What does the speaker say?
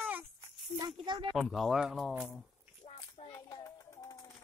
Nah, kita udah Kon gawe no.